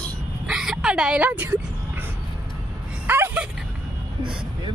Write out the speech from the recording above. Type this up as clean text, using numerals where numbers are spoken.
ఆ డైలాగ్.